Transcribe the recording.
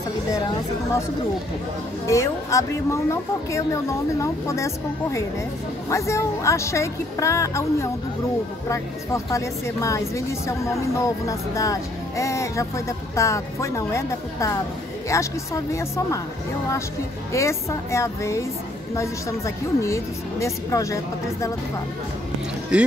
Liderança do nosso grupo. Eu abri mão não porque o meu nome não pudesse concorrer, né? Mas eu achei que para a união do grupo, para fortalecer mais, Velício é um nome novo na cidade, já foi deputado, foi não, é deputado, eu acho que só vem a somar. Eu acho que essa é a vez que nós estamos aqui unidos nesse projeto para Trizidela do Vale. E